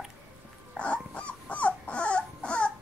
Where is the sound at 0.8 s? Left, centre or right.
Left.